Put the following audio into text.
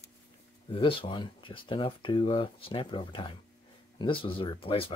This one, just enough to snap it over time. And this was the replacement.